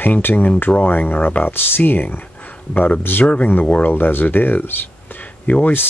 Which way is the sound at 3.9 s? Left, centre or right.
Left.